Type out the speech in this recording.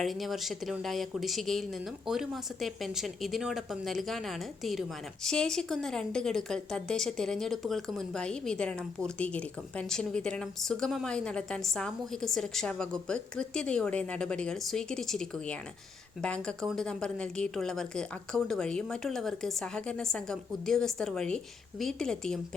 കഴിഞ്ഞ വർഷത്തിലുണ്ടായ കുടിശ്ശികയിൽ നിന്നും ഒരു മാസത്തെ പെൻഷൻ ഇതിനോടൊപ്പം നൽകാനാണ് തീരുമാനം. ശേഷിക്കുന്ന 2 ഗഡുക്കൾ തദ്ദേശ തിരഞ്ഞെടുപ്പുകൾക്ക് മുൻപായി വിതരണം പൂർത്തീകരിക്കും. പെൻഷൻ വിതരണം സുഗമമായി നടത്താൻ സാമൂഹിക സുരക്ഷാ വകുപ്പ് കൃത്യതയോടെ നടപടികൾ സ്വീകരിച്ചിരിക്കുകയാണ്. Bank account number നൽകിയിട്ടുള്ളവർക്ക് account വഴിയും മറ്റുള്ളവർക്ക് സഹകരണ സംഘം ഉദ്യോഗസ്ഥർ വഴി വീട്ടിലെത്തിയും.